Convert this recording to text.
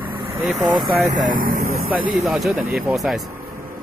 A4 size and slightly larger than A4 size.